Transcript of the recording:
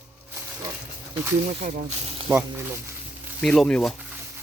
กลางคืนไม่ค่อยร้อน บ่ มีลม มีลมอยู่บ่?